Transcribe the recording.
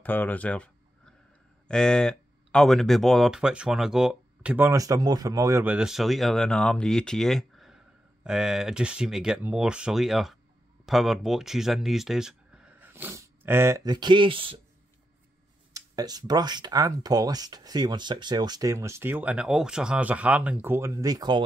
Power reserve. I wouldn't be bothered which one I got. To be honest, I'm more familiar with the Sellita than I am the ETA. I just seem to get more Sellita powered watches in these days. The case, it's brushed and polished, 316L stainless steel, and it also has a hardening coating. They call